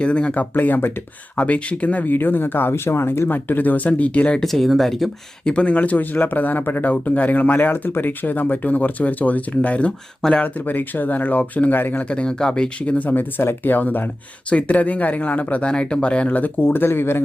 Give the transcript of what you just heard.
ചെയ്ത് നിങ്ങൾക്ക് അപ്ലൈ ചെയ്യാൻ പറ്റും. അപേക്ഷിക്കുന്ന വീഡിയോ നിങ്ങൾക്ക് ആവശ്യമാണെങ്കിൽ മറ്റൊരു ദിവസം ഡീറ്റെയിൽ ആയിട്ട് ചെയ്യുന്നതായിരിക്കും. ഇപ്പോൾ നിങ്ങൾ ചോദിച്ചിട്ടുള്ള പ്രധാനപ്പെട്ട ഡൗട്ടും കാര്യങ്ങളും, മലയാളത്തിൽ പരീക്ഷ എഴുതാൻ പറ്റുമെന്ന് കുറച്ച് പേര് ചോദിച്ചിട്ടുണ്ടായിരുന്നു. മലയാളത്തിൽ പരീക്ഷ എഴുതാനുള്ള ഓപ്ഷനും കാര്യങ്ങളൊക്കെ നിങ്ങൾക്ക് അപേക്ഷിക്കുന്ന സമയത്ത് സെലക്ട് ചെയ്യാവുന്നതാണ്. സോ ഇത്രയധികം കാര്യങ്ങളാണ് പ്രധാനമായിട്ടും പറയാനുള്ളത്. കൂടുതൽ വിവരങ്ങൾ.